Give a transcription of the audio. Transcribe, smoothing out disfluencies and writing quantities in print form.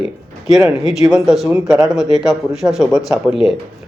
किरण ही जिवंत असून कराडमध्ये एका पुरुषासोबत सापडली आहे.